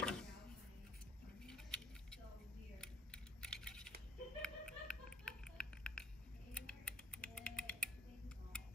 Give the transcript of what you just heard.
Around my arm hair is so weird. They are sick. They dissolve.